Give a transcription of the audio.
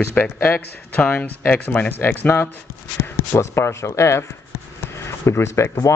Respect x times x minus x naught plus partial f with respect y.